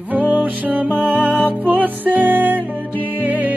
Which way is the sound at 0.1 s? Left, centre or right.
Right.